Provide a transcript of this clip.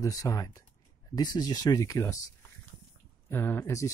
Side. This is just ridiculous. As you